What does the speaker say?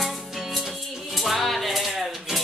Why the hell me?